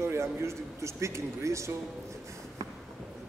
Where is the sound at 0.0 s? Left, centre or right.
Right.